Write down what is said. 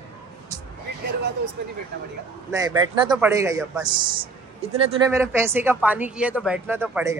Fit करूँगा तो उस पर नहीं बैठना पड़ेगा। नहीं, बैठना तो पड़ेगा ही अब, बस इतने तूने मेरे पैसे का पानी किया तो बैठना तो पड़ेगा।